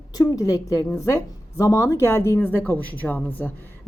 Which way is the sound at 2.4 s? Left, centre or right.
Left.